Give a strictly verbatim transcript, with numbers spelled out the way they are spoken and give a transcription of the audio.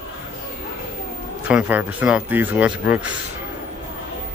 twenty-five percent off these Westbrooks.